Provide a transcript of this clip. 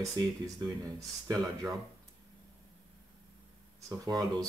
S8 is doing a stellar job. So for all those